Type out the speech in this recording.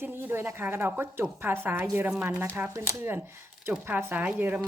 ที่นี่ด้วยนะคะ เราก็จบภาษาเยอรมันนะคะ เพื่อนๆ จบภาษาเยอรมัน